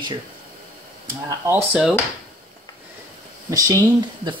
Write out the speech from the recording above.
I also machined the